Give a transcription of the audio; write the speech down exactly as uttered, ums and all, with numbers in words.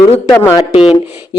நிறுத்த மாட்டேன்.